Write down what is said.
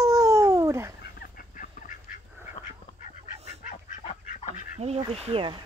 Maybe over here.